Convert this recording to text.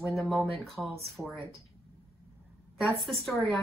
When the moment calls for it. That's the story I